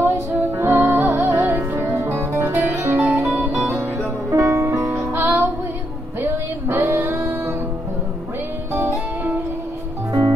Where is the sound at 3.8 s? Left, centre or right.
Right.